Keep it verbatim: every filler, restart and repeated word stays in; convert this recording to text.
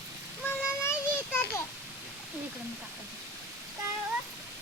मला नाही येत ते. इकडे मी कापायचं. काय हो?